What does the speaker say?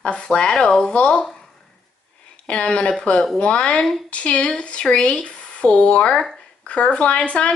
A flat oval, and I'm going to put 1, 2, 3, 4 curved lines on